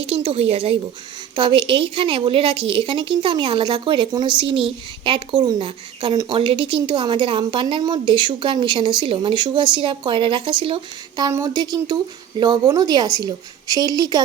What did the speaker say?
কিন্তু হইয়া যাইব। তবে এইখানে বলে রাখি, এখানে কিন্তু আমি আলাদা করে কোনো চিনি অ্যাড করুম না, কারণ অলরেডি কিন্তু আমাদের আম পান্নার মধ্যে সুগার মিশানো ছিল, মানে সুগার সিরাপ কয়রা রাখা ছিল, তার মধ্যে কিন্তু লবণও দেওয়া ছিল, সেই লিগা।